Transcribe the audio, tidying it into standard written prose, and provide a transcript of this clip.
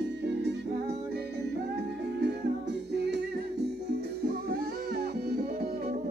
Drowning in my own tears. Oh.